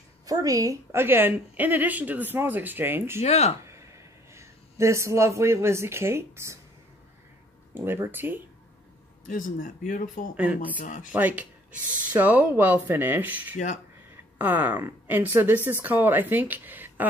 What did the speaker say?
For me, again, in addition to the Smalls Exchange. Yeah. This lovely Lizzie Kate Liberty. Isn't that beautiful? And oh my gosh. Like, so well finished. Yeah. And so this is called, I think,